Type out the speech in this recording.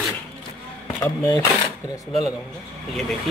अब मैं क्रेसुला लगाऊंगा, ये देखिए।